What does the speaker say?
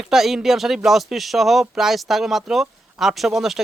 একটা Indian sari blouse piece সহ price থাকবে মাত্র 850 টাকা।